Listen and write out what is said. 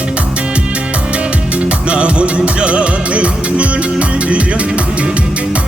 나 혼자 눈물 흘려.